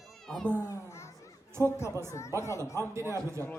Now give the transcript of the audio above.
Ama çok kabasın. Bakalım Hamdi ne yapacak?